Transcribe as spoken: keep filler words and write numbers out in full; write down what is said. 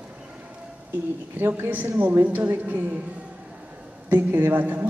Y creo que es el momento de que, de que debatamos.